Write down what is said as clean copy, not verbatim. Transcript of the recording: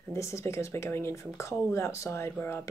And this is because we're going in from cold outside where our